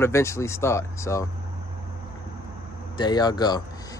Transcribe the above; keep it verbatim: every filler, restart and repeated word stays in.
Eventually start. So there y'all go.